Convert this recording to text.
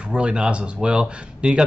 Really nice as well. Then you got